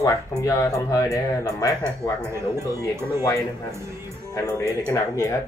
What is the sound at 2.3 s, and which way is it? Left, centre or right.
Speech, right.